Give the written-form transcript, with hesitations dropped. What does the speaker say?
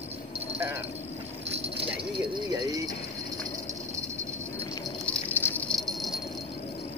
À, dậy dữ vậy.